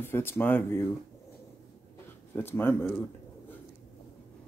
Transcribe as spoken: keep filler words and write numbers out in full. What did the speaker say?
Fits my view. Fits my mood.